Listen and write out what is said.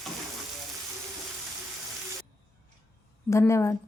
धन्यवाद.